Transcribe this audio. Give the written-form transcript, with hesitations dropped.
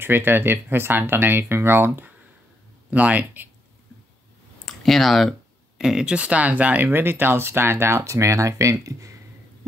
Triggered if Chris hadn't done anything wrong. Like, you know, it just stands out. It really does stand out to me, and I think